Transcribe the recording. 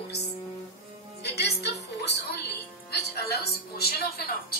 It is the force only which allows motion of an object.